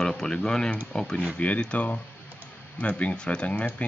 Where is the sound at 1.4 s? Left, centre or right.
Left.